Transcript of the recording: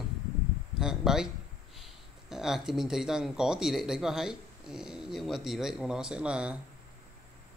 Hạng 3x. Acc thì mình thấy rằng có tỷ lệ đánh vào 2x, nhưng mà tỷ lệ của nó sẽ là.